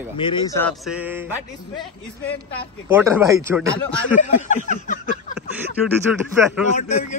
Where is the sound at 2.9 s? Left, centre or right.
Centre.